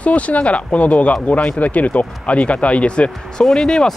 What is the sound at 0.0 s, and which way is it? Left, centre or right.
Speech, left.